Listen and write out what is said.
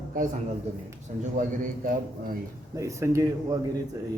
काय सांगाल तुम्ही, संजोग वाघेरे का? नाही, संजय वाघेरेच.